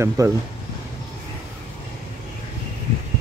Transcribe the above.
Temple.